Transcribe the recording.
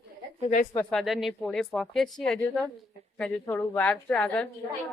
તો ગઈસ, પસવાદરની પોળે પહોંચીએ છીએ. હજુ થોડું વાર છે આગળ.